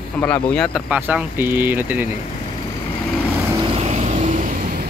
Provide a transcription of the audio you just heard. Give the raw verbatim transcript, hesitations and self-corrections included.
Nomor lambungnya terpasang di unit ini.